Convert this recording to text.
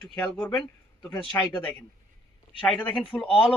একটু খেয়াল করবেন। তো ফ্রেন্ডস, শাড়িটা দেখেন, শাড়িটা দেখেন ফুল অল।